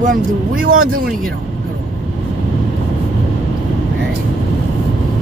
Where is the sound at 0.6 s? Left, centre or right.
Right.